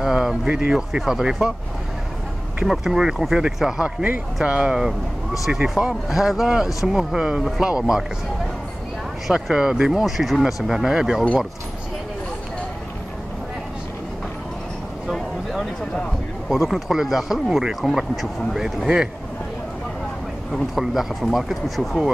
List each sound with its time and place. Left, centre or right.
0.0 s speech: centre
2.6 s speech: centre
4.5 s speech: centre
5.4 s speech: centre
9.3 s speech: centre
15.0 s a sound: centre
16.4 s speech: centre
20.7 s speech: centre